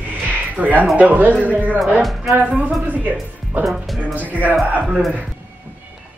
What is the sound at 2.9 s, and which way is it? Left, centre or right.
Speech, right.